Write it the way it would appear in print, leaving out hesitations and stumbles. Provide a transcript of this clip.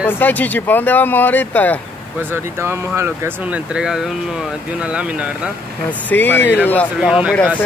Contá, Chichi, ¿para dónde vamos ahorita? Pues ahorita vamos a lo que es una entrega de una lámina, ¿verdad? Sí, la vamos a ir a hacer.